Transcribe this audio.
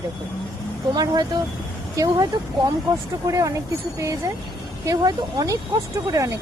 দেখো, তোমার হয়তো কেউ হয়তো কম কষ্ট করে অনেক কিছু পেয়ে যায়, কেউ হয়তো অনেক কষ্ট করে অনেক।